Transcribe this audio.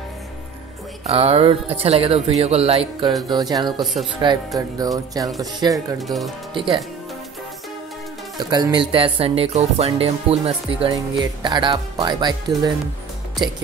और अच्छा लगे तो वीडियो को लाइक कर दो, चैनल को सब्सक्राइब कर दो, चैनल को शेयर कर दो, ठीक है। तो कल मिलता है संडे को, फन डे, हम फुल मस्ती करेंगे। Tata bye bye, till then take care.